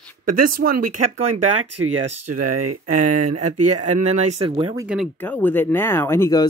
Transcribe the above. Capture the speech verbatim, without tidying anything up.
But this one we kept going back to yesterday, and at the and then I said, where are we gonna go with it now? And he goes,